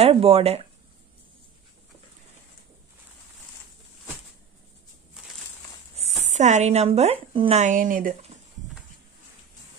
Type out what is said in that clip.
Border. Saree number 9 இது.